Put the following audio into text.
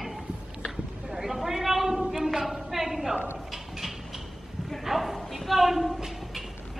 Look where you're going. Give him go. Megan, go. Nope, keep going.